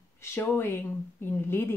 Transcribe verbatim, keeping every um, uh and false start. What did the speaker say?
showing, in leading.